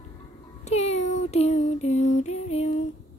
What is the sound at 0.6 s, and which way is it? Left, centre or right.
Music, left.